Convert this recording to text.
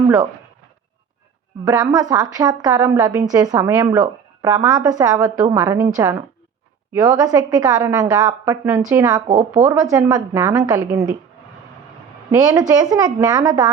బ్రహ్మ సాక్షాత్కారం లభించే సమయంలో ప్రమాదశావత్తు మరణించాను. యోగశక్తి కారణంగా అప్పటి నుంచి నాకు పూర్వజన్మ జ్ఞానం కలిగింది. నేను చేసిన జ్ఞాన.